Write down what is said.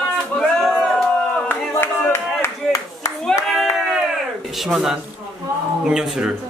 시원한 음료수를.